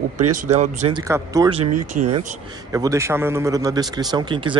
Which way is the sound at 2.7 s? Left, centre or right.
Centre.